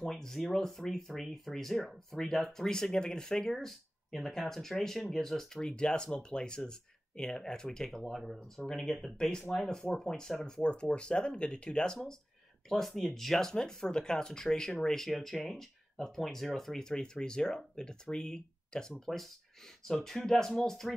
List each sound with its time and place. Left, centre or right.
0.0 s speech: centre